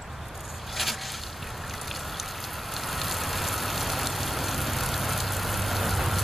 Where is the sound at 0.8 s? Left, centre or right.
Centre.